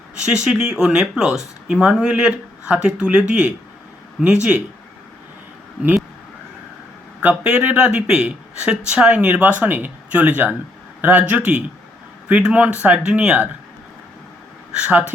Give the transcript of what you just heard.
Sicily ও Naples ইমানুয়েলের হাতে তুলে দিয়ে নিজে কাপেরেরা দ্বীপে স্বেচ্ছায় নির্বাসনে চলে যান। রাজ্যটি পিডমন্ট সার্ডিনিয়ার সাথে।